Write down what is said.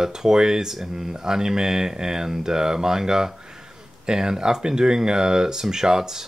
toys in anime and manga, and I've been doing some shots.